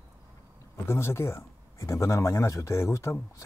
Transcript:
¿Por qué no se queda? Y temprano en la mañana, si ustedes gustan,